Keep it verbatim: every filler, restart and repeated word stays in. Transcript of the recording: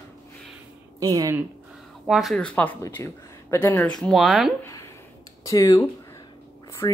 And, well, actually there's possibly two. But then there's one, two, three.